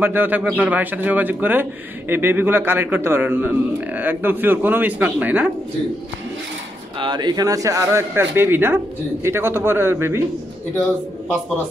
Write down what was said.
দেওয়া থাকবে, আপনার ভাইয়ের সাথে যোগাযোগ করে এই বেবিগুলো কালেক্ট করতে পারবেন। একদম পিওর, কোনো মিসমার্ক নাই না? জি। আর এখানে আছে আরো একটা বেবি না? জি। এটা কত বড় বেবি? এটা 5 পর।